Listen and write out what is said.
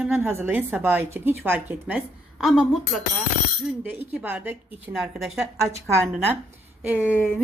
Hazırlayın sabah için, hiç fark etmez. Ama mutlaka günde 2 bardak için arkadaşlar, aç karnına.